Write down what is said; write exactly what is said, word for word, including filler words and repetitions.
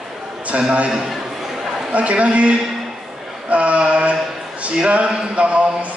陈爱玲。啊，今仔日呃是咱南方。